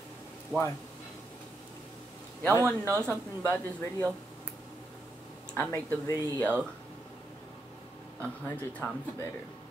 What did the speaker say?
Why? Y'all want to know something about this video? I make the video 100 times better.